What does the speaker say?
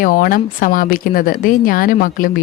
ഓണം സമാപിക്കുന്നത്. ദേ ഞാനും മക്കളും.